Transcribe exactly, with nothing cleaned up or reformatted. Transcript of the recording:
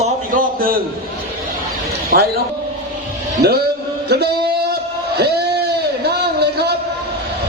ซ้อมอีกรอบหนึ่ง ไปแล้ว หนึ่งกระโดดเฮ้ นั่งเลยครับ